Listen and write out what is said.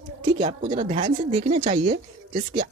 ठीक है, आपको जरा ध्यान से देखना चाहिए। जिसके।